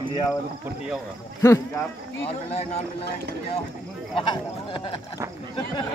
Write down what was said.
เดียว คนเดียวเหรอ ครับ นอนไปเลยนอนไปเลยคนเดียว